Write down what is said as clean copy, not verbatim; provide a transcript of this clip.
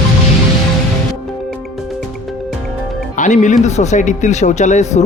आणि मिलिंद सोसायटीतील शौचालय सुरू.